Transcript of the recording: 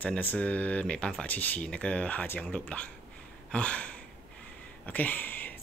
真的是没办法去骑那个哈江路了啊。OK。